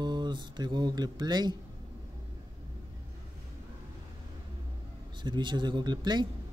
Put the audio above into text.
De Google Play. Servicios de Google Play.